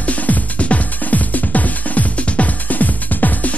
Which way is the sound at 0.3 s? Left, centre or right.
Left.